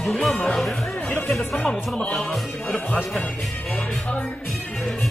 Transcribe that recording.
6만 원 나오거든? 이렇게 했는데 35,000원밖에 안 나왔어 지금. 이렇게 다 시켰는데.